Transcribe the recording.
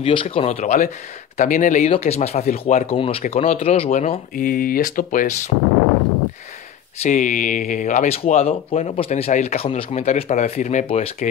Dios que con otro, ¿vale? También he leído que es más fácil jugar con unos que con otros, bueno, y esto pues, si habéis jugado, bueno, pues tenéis ahí el cajón de los comentarios para decirme pues qué.